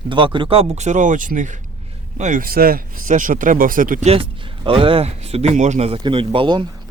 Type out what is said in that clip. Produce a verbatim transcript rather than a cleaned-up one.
Два крюка буксировочних. Ну і все, все, що треба, все тут є. Але сюди можна закинути балон.